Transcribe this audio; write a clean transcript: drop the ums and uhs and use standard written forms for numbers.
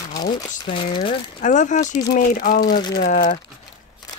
Pouch there. I love how she's made all of the